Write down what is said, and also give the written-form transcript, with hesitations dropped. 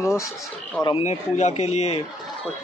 दोस्त, और हमने पूजा के लिए कुछ।